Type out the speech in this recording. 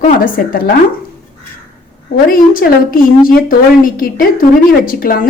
அதை சேர்த்துடலாம். 1 இன்ச் அளவுக்கு இஞ்சியை தோல் நீக்கிட்டு துருவி வச்சுக்கலாங்க.